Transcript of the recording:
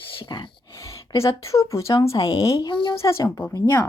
시간. 그래서 to 부정사의 형용사적 용법은요.